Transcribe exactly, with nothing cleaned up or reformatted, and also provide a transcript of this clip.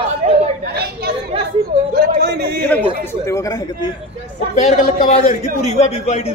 कोई नहीं, ये तो बहुत सोते वो करें कहती वो पैर का लक्का बाज रही थी पूरी हुआ भी वाइड।